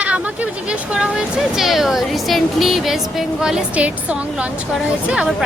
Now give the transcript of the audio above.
আমাকে জিজ্ঞেস করা হয়েছে যে রিসেন্টলি ওয়েস্ট বেঙ্গলে state song launch করা হয়েছে, আবার।